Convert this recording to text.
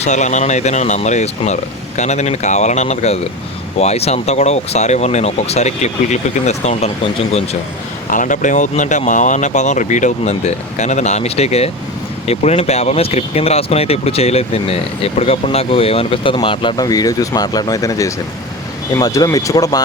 సార్లు అన్నానని అయితే నన్ను అందరూ వేసుకున్నారు. కానీ అది నేను కావాలని అన్నది కాదు. వాయిస్ అంతా కూడా ఒకసారి ఇవ్వను నేను, ఒక్కొక్కసారి క్లిప్పులు క్లిప్పుల కింద ఇస్తూ ఉంటాను కొంచెం కొంచెం. అలాంటప్పుడు ఏమవుతుందంటే ఆ మామ అనే పదం రిపీట్ అవుతుంది అంతే. కానీ అది నా మిస్టేకే. ఎప్పుడు నేను పేపర్ మీద స్క్రిప్ట్ కింద రాసుకుని అయితే ఎప్పుడు చేయలేదు దీన్ని. ఎప్పటికప్పుడు నాకు ఏమనిపిస్తుంది మాట్లాడడం, వీడియో చూసి మాట్లాడడం అయితేనే చేశాను. ఈ మధ్యలో మిర్చి కూడా బాగా.